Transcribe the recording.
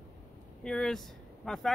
Here is my